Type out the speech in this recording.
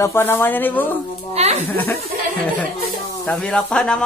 Apa namanya nih, Bu? Sambil apa nama?